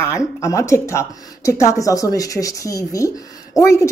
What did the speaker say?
I'm on TikTok. TikTok is also Miss Trish TV. Or you can